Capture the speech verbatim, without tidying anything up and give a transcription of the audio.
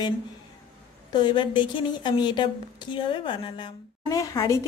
তো এবার দেখে নিই আমি এটা কিভাবে বানালাম। এখানে হাঁড়িতে।